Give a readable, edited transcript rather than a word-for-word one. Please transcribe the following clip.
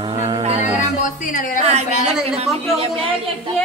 Una gran bocina le hubiera comprado. Le compro una.